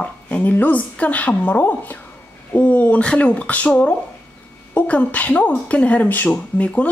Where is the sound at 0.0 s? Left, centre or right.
Centre.